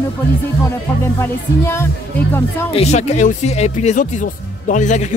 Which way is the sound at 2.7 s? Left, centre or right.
Left.